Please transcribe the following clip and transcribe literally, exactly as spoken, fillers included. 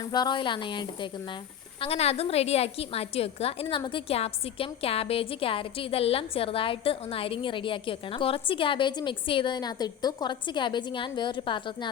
Sunflower ഓയിലാണ് ഞാൻ എടുത്തേക്കുന്നത്. അങ്ങനെ അതും റെഡിയാക്കി മാറ്റി വെക്കുക. ഇനി നമുക്ക് capsicum, cabbage, carrot ഇതെല്ലാം ചെറുതായിട്ട് ഒന്ന് അരിഞ്ഞ് റെഡിയാക്കി വെക്കണം. കുറച്ച് ക്യാബേജ് മിക്സ് ചെയ്തതിനകത്ത് ഇട്ടു. കുറച്ച് ക്യാബേജ് ഞാൻ വേറൊരു പാത്രത്തിനകത്ത്.